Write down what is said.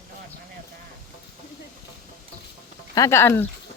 หากะอัน